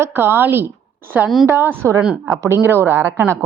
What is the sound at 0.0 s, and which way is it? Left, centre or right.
Speech, right.